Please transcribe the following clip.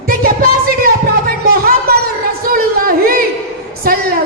The capacity of Prophet Muhammad Rasulullah.